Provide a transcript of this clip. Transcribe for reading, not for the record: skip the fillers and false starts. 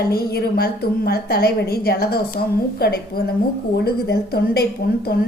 இருமல், தும்மல், தலைவலி, ஜலதோஷம், மூக்கடைப்பு, இந்த மூக்கு ஒழுகுதல், தொண்டை புண்,